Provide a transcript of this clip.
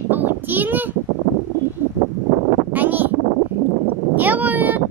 Паутины. Они делают.